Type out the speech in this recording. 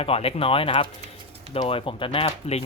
ก่อนเล็กน้อยนะครับ โดยผมจะแนบลิงก์